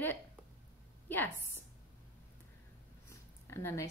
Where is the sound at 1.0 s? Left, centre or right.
Centre.